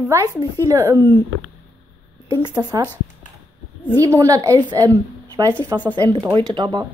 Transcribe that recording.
Weißt du, wie viele Dings das hat? 711 M. Ich weiß nicht, was das M bedeutet, aber.